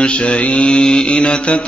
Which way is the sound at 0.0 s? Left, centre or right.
Left.